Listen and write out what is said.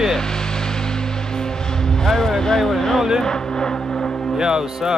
Kaybole kaybole ne oldu? Ya sağ.